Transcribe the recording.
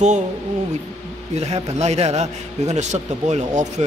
Before it happen like that, we're going to shut the boiler off.